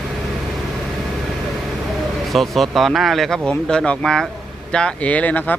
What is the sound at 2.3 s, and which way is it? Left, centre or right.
Speech, centre.